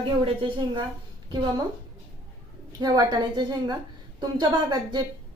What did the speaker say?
घेवड्याच्या शेंगा किंवा मग ह्या वाटाण्याच्या शेंगा, तुमच्या भागात जे.